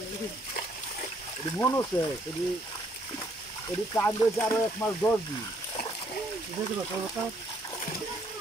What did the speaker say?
এটি মনে হচ্ছে এটি টাইম রয়েছে আরো 1 মাস 10 দিন।